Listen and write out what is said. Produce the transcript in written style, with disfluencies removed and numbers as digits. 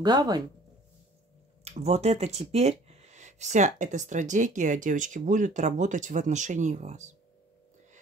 Гавань. Вот это теперь, вся эта стратегия, девочки, будет работать в отношении вас.